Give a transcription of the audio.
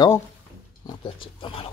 Jó? Na, tetszett a meló.